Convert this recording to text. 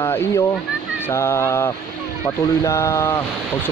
Inyo sa patuloy na.